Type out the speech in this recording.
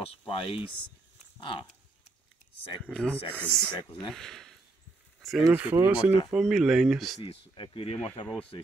Nosso país há séculos e séculos e séculos, né? Se não for milênios. Isso, é que eu queria mostrar pra vocês.